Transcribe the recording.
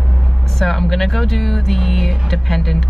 So I'm gonna go do the dependent